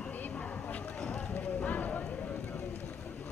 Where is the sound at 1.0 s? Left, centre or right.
Centre.